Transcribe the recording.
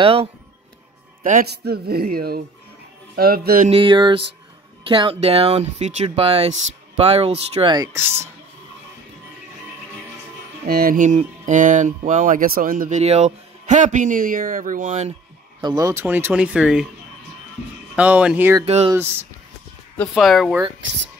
Well, that's the video of the New Year's countdown featured by Spiral Strikes. And well, I guess I'll end the video. Happy New Year, everyone. Hello, 2023. Oh, and here goes the fireworks.